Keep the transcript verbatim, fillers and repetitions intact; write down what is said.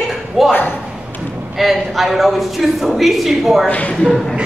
One. And I would always choose the Ouija board.